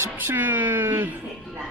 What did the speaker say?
17.